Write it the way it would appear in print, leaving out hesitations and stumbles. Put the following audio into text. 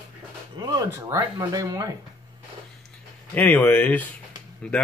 Well, it's right in my damn way. Anyways, that.